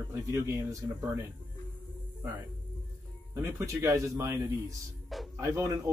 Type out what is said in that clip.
Play video games is going to burn in. All right, let me put you guys' mind at ease. I've owned an